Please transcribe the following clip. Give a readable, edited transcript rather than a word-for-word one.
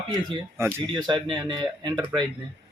આપીએ છીએ ડીડીઓ સાહેબને અને એન્ટરપ્રાઇઝને.